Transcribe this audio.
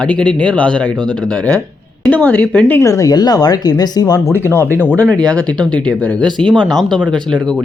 அடிக்கடி நேரில் ஆஜராகிட்டு வந்துட்டு இருந்தாரு. இந்த மாதிரி பெண்டிங்ல இருந்த எல்லா வழக்கையுமே சீமான் முடிக்கணும் அப்படின்னு உடனடியாக திட்டம் தீட்டிய பிறகு சீமான் நாம் தமிழர் கட்சியில் இருக்கக்கூடிய